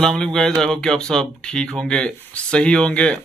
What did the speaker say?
अस्सलाम वालेकुम guys, I hope कि आप सब ठीक होंगे, सही होंगे।